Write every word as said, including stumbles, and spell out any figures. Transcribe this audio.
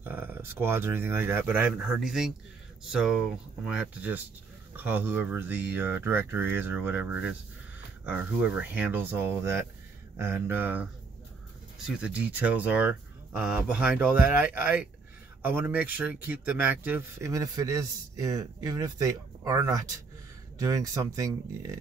uh, squads or anything like that. But I haven't heard anything, so I might have to just call whoever the uh, director is or whatever it is, or whoever handles all of that, and uh, see what the details are uh, behind all that. I, I, I wanna make sure and keep them active, even if it is, uh, even if they are not doing something.